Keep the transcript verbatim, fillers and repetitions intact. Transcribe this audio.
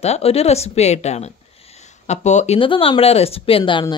ഒരു റെസിപ്പി ആയിട്ടാണ്. അപ്പോൾ ഇന്നത്തെ നമ്മുടെ റെസിപ്പി എന്താണെന്ന്